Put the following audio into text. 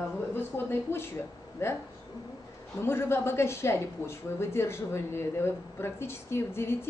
В исходной почве, да? Но мы же обогащали почву и выдерживали практически в 9.